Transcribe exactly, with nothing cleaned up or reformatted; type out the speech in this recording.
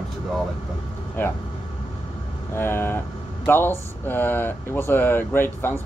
To the Arlington. Yeah. Uh, Dallas, uh, it was a great defense.